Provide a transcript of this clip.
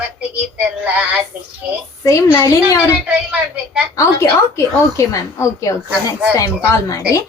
ಭಕ್ತಿಗೀತೆ ಎಲ್ಲ ಆಡ್ಲಿಕ್ಕೆ. ಸೇಮ್ ನಳಿನಿ ಅವರು. ಟ್ರೈ ಮಾಡ್ಬೇಕಾ? Okay ma'am, okay, next time call ಮಾಡಿ.